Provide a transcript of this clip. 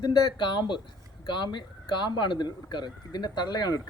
ഇതിന്റെ കാമ്പാണ് ഇതിൽ എടുക്കാറ്. ഇതിന്റെ തള്ളയാണ് എടുക്കാറ്.